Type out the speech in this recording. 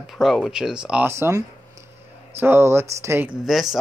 Pro, which is awesome. So let's take this